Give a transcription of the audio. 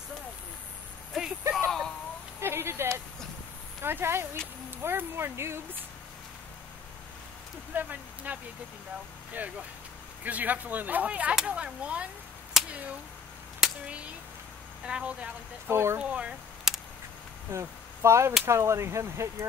Hey! Oh! You're dead. You want to try it? We're more noobs. That might not be a good thing, though. Yeah, go ahead. Because you have to learn the opposite. Oh, wait, I have to learn 1, 2, 3, and I hold it out like this. 4. Oh, 4. 5 is kind of letting him hit your